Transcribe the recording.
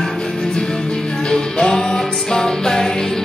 Du maaks mer Pien.